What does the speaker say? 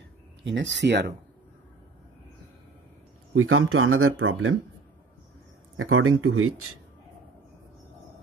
in a CRO. We come to another problem according to which